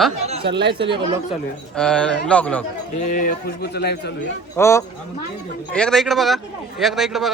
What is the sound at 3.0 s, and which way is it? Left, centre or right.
Speech, left.